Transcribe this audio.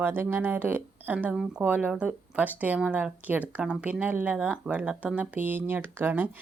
അതിങ്ങനെ ഒരു എന്തെങ്കിലും കോലോട് ഫസ്റ്റ് നമ്മൾ ഇളക്കിയെടുക്കണം. പിന്നെ എല്ലാം വെള്ളത്തിൽ നിന്ന് പിഴിഞ്ഞെടുക്കുകയാണ്.